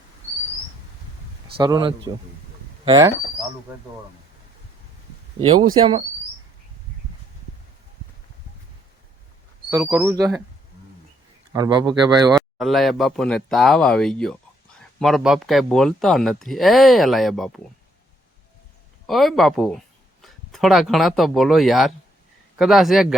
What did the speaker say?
શરૂ નથી થયું હે? ચાલુ કરતો. એવું છે? આમાં શરૂ કરવું જોઈએ. મારા બાપુ કે ભાઈ, અલાયા બાપુને તાવ આવી ગયો. મારો બાપ કઈ બોલતા નથી. એ અલાયા બાપુ, ઓય બાપુ, થોડા ઘણા તો બોલો યાર, કદાચ એક.